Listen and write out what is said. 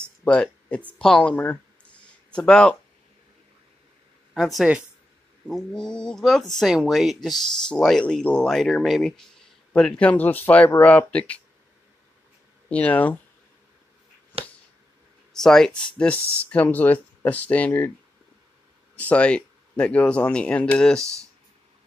But it's polymer. It's about, I'd say, about the same weight, just slightly lighter maybe. But it comes with fiber optic, you know, sights. This comes with a standard sight that goes on the end of this.